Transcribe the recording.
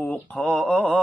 ขอ